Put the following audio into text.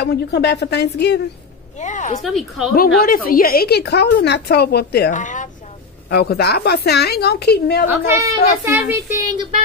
When you come back for Thanksgiving? Yeah. It's gonna be cold. But what if, yeah, it get cold in October up there. I have some. Oh, because I about to say, I ain't gonna keep mailing no stuff. Okay, that's everything. Goodbye.